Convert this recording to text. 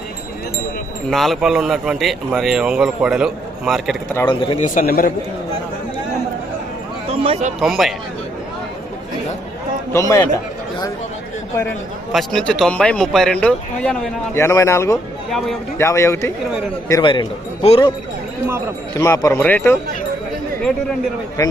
నాలుగు పళ్ళు ఉన్నటువంటి మరి ఒంగోలు కోడలు మార్కెట్కి రావడం జరిగింది. సార్ నెంబర్ 90 90 అంట. ఫస్ట్ నుంచి 90 32 84 51 22. పూరు తిమ్మాపురం. రేటు? రేటు 2.20.